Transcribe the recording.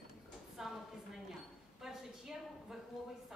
Самопізнання. В першу чергу виховуй.